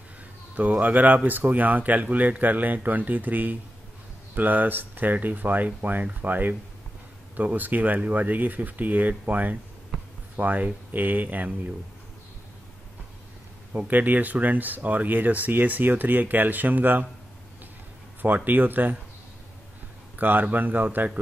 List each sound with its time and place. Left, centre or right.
0.6 s speech: right
13.7 s speech: right
18.2 s speech: right
20.2 s speech: right